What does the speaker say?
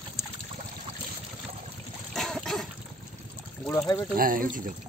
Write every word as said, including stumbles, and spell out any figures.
গুঁড়ো হয় বেটা? হ্যাঁ, এই তো।